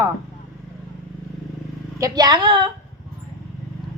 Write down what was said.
เก็บยางเหรอ?